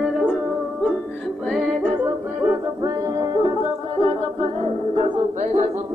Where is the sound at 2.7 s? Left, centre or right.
Right.